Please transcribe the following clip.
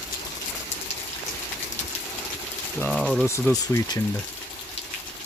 Daha orası da su içinde.